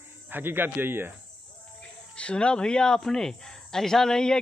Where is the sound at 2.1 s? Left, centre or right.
Centre.